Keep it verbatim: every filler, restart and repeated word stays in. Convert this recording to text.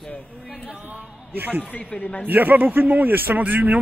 Des fois, tu sais, il fait les Il n'y a pas beaucoup de monde, il y a seulement dix-huit millions.